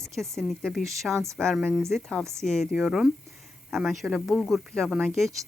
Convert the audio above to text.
Kesinlikle bir şans vermenizi tavsiye ediyorum. Hemen şöyle bulgur pilavına geçtim.